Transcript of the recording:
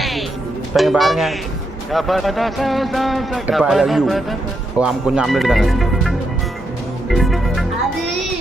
இப்போ இங்கே பாருங்க. இப்போ I love you. ஓ, கொஞ்சம் ஆம்லேட் தாங்க. அது.